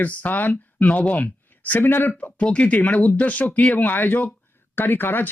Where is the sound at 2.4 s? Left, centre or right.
Left.